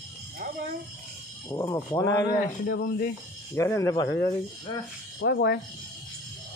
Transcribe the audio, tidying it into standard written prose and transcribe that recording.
ઓમાં ફોન આવ્યો. એસટી ડેપોમાંથી. જરે અંદર પાછળ જરે. કોઈ કોઈ.